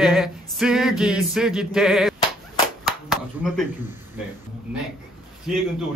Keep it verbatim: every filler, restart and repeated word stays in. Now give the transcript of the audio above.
好きすぎて. 아, 존나 thank you. 네. 넥. 디엑은 또.